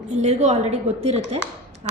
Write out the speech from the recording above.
ಎಲ್ಲರಿಗೂ ಆಲ್ರೆಡಿ ಗೊತ್ತಿರುತ್ತೆ.